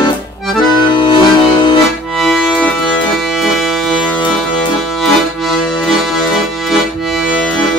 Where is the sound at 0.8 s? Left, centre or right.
Centre.